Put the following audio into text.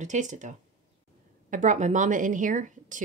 To taste it though. I brought my mama in here to